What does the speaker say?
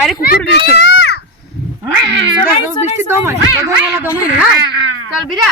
আরে কুকুর দিচ্ছে। বৃষ্টির দম আছে, দম না। চল বিরা।